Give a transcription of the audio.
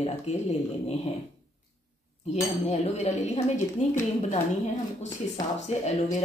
के ले लेने हैं। ये हमने एलोवेरा ले ली। हमें जितनी क्रीम बनानी है हम उस हिसाब से एलोवेरा।